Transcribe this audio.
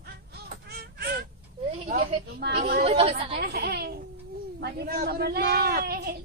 Madi ko mabalay.